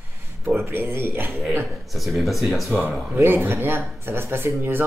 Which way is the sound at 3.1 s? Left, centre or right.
Right.